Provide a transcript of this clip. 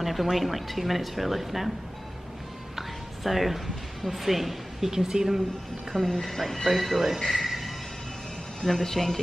I've been waiting like 2 minutes for a lift now. So we'll see. You can see them coming, like both the lifts. The numbers changing.